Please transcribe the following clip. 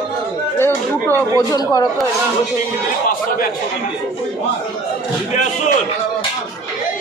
দুটো ওজন করো তো। 500 100। আসুন।